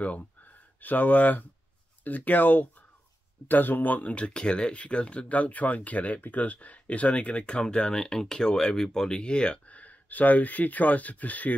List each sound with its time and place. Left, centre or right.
0.0 s speech: left
4.2 s speech: left
9.8 s speech: left